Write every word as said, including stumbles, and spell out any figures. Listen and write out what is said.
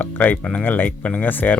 Subscribe பண்ணுங்கள், like பண்ணுங்கள், share.